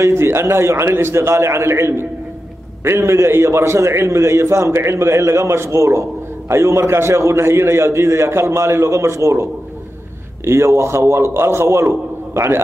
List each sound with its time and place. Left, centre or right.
0.0 s a man's voice: right